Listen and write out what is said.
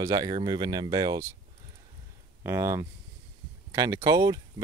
Was out here moving them bales. Kind of cold, but.